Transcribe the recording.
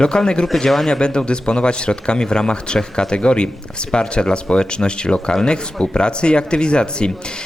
Lokalne grupy działania będą dysponować środkami w ramach trzech kategorii: wsparcia dla społeczności lokalnych, współpracy i aktywizacji.